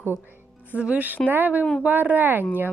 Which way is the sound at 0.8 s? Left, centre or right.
Centre.